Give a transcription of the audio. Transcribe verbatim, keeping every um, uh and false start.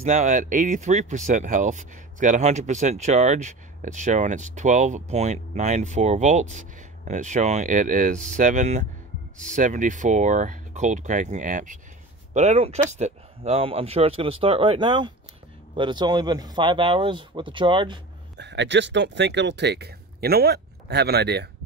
It's now at eighty-three percent health. It's got a hundred percent charge. It's showing it's twelve point nine four volts, and it's showing it is seven seventy-four cold cranking amps. But I don't trust it. Um, I'm sure it's gonna start right now, but it's only been five hours with the charge. I just don't think it'll take. You know what? I have an idea.